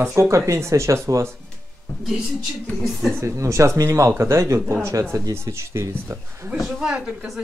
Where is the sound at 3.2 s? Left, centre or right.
Right.